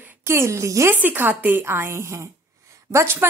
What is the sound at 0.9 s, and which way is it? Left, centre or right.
A woman's voice, right.